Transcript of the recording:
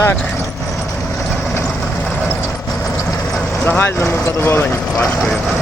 Так. В загальному задоволені важкою.